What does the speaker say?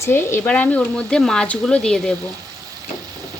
এবার আমি ওর মধ্যে মাছগুলো দিয়ে দেব।